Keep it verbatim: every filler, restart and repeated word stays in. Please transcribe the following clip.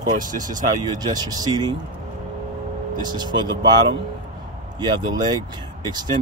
Of course, this is how you adjust your seating. This is for the bottom. You have the leg extender.